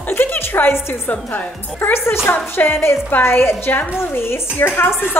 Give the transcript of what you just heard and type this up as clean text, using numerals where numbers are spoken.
I think he tries to sometimes. First assumption is by Jem Louise. Your house is